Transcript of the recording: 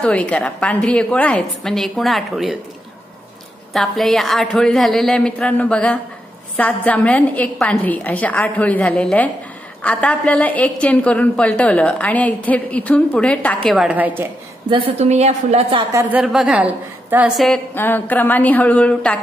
ओळी करा, पांढरी एक ओळ आहेच, म्हणजे एकूण 8 ओळी होतील. तर आपल्या या 8 ओळी झालेल्या आहे मित्रांनो. बघा, 7 जांभळ्या आणि 1 पांढरी अशा 8 ओळी झालेल्या आहे. आता आपल्याला एक चेन करून पलटवलं आणि इथून पुढे टाके वाढवायचे. जसं तुम्ही या फुलाचा आकार जर बघाल तर असे क्रमाने हळूहळू टाके.